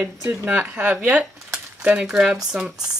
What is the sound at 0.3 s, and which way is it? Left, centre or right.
Speech, right.